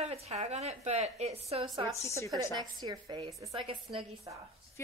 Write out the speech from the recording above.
Have a tag on it, but it's so soft you could put it next to your face. It's like a Snuggie soft.